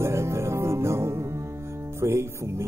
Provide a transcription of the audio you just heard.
Have ever known. Pray for me.